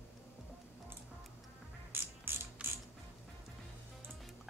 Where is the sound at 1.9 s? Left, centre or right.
Right.